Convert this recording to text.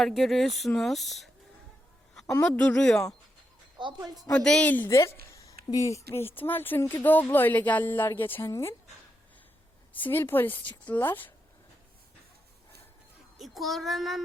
Görüyorsunuz. Ama duruyor. O polis O değildir. Büyük bir ihtimal. Çünkü Doblo ile geldiler geçen gün. Sivil polis çıktılar. Korona.